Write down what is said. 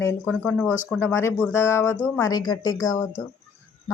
కొన్ని కొన్ని పోసుకుంటే మరీ బురద కావద్దు, మరీ గట్టిగా కావద్దు.